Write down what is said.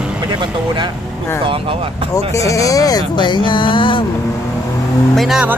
ไม่ใช่ประตูนะลูกซองเขาอะ โอเค สวยงาม ไม่น่ามา